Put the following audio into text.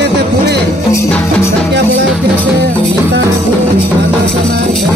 Pore. Sankia bola kete.